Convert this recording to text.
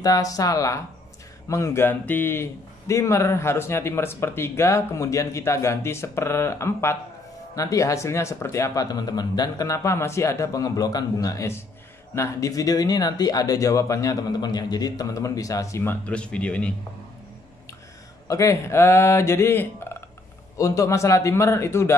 Kita salah mengganti timer, harusnya timer sepertiga, kemudian kita ganti seperempat, nanti hasilnya seperti apa teman-teman, dan kenapa masih ada pengeblokan bunga es. Nah, di video ini nanti ada jawabannya teman-teman ya, jadi teman-teman bisa simak terus video ini. Oke, jadi untuk masalah timer itu udah